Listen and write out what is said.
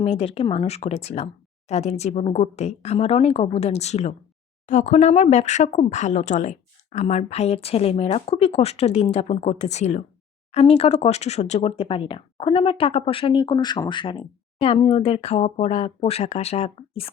মেয়েদেরকে মানুষ করেছিলাম। তাদের জীবন গড়তে আমার অনেক অবদান ছিল। তখন আমার ব্যবসা খুব ভালো চলে। আমার ভাইয়ের ছেলেমেয়েরা খুবই কষ্ট দিন যাপন করতেছিল। আমি কারো কষ্ট সহ্য করতে পারি না। এখন আমার টাকা পয়সা নিয়ে কোনো সমস্যা নেই। আমি ওদের খাওয়া পড়া, পোশাক আশাক,